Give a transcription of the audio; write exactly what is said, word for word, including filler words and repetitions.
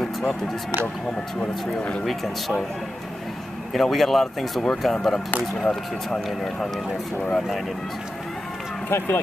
Good club. They just beat Oklahoma two out of three over the weekend. So, you know, we got a lot of things to work on, but I'm pleased with how the kids hung in there and hung in there for uh, nine innings. You kind of feel like.